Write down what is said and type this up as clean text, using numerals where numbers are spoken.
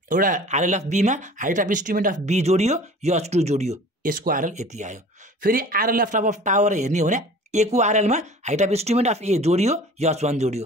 एउटा RL of बीमा height of instrument of B जोडियो, H2 जोडियो, यसको आरएल यति आयो। फेरि RL of top of tower हेर्ने हो भने ए को आरएलमा height of instrument of A जोडियो, H1 जोडियो।